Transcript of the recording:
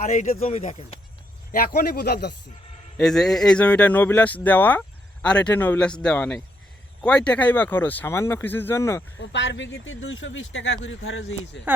আর এইটা জমি দেখেন, এখনই বোঝা যাচ্ছে। এই যে এই জমিটা নবিলাস দেওয়া আর এটা নবিলাস দেওয়া নেই। কয় টাকাই বা খরচ সামান্য কিছুর জন্য? ও পার বিঘিতে 220 টাকা করে খরচ হয়েছে।